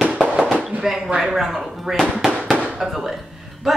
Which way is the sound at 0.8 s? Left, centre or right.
Centre.